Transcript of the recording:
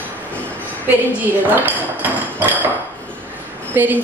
പെരിഞ്ജീരകം.